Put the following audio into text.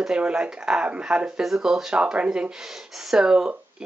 They were like had a physical shop or anything. So.